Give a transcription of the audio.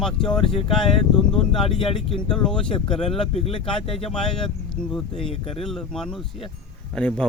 मागच्या वर्षी काय आहे, 2-2, 2.5-2.5 क्विंटल लोक शेतकऱ्यांना पिकले. काय त्याच्या माय हे करेल माणूस हे? आणि भाव.